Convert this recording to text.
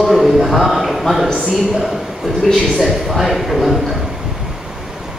In the heart of Mother Sita, with which he set fire to Lanka.